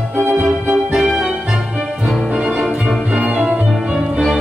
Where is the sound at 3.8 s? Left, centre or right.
Centre.